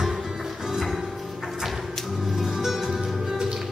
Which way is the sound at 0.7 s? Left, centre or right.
Centre.